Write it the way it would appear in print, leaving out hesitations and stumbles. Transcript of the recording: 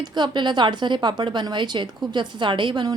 इतकं आपल्याला जाडसर हे पापड बनवायचे आहेत, खूप जास्त जाडही बनवू.